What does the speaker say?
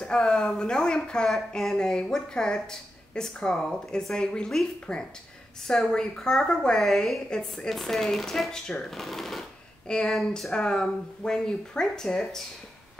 A linoleum cut and a woodcut is called is a relief print. So where you carve away, it's a texture. And when you print it,